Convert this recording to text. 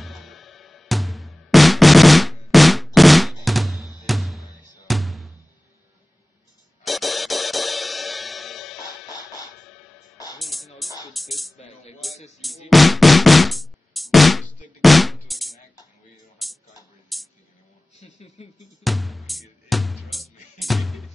And I already so I don't know. I don't understand. I'll just put this back. You know what? Like this is easy. You know what? We just stick the guitar to the connect and we don't have to calibrate the thing anymore. Trust me.